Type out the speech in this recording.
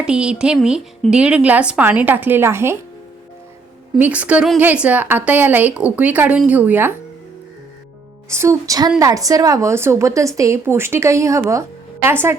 इथे मी 1.5 ग्लास पाणी टाकलेलं आहे. मिक्स करून घ्यायचं. आता याला एक उकळी काढून घेऊया. सूप छान दाटसर व्हावं, सोबतच ते पौष्टिकही हवं, त्यासाठी.